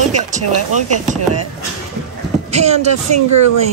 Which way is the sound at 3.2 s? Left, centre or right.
Right.